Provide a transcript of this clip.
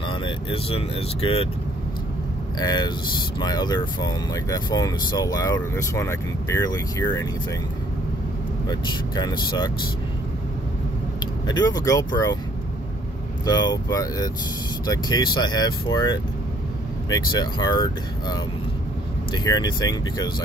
On it isn't as good as my other phone. Like, that phone is so loud, and this one I can barely hear anything, which kind of sucks. I do have a GoPro though, but it's the case I have for it makes it hard to hear anything because